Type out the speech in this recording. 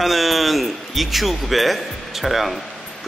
차는 EQ900 차량.